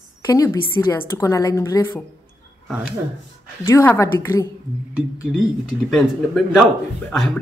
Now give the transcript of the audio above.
Can you be serious? Tuko na line mrefu. Ah, Do you have a degree? Degree, it depends. But now, I have.